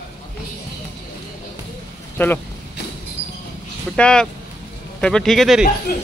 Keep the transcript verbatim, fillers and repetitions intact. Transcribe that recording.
चलो बेटा, तबीयत ठीक है तेरी?